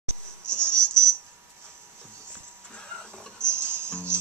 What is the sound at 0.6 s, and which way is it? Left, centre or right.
Music, right.